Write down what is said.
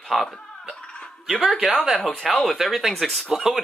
Pop. You better get out of that hotel if everything's exploding.